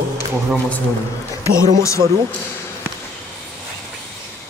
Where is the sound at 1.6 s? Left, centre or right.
Left.